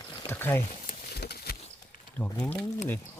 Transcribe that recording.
ตะไคร้ ดอกใหญ่ๆ เลย